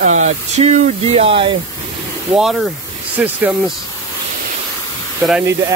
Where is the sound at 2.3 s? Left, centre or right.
Centre.